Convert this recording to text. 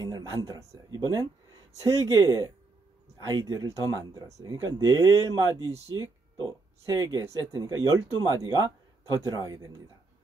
만들었어요. 이번엔 세 개의 아이디어를 더 만들었어요. 그러니까 네 마디씩 또 세 개 세트니까 12마디가 더 들어가게 됩니다.